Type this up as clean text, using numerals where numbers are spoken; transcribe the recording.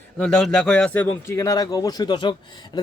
লেখা আছে। এবং কি কেনার আগে অবশ্যই দর্শক।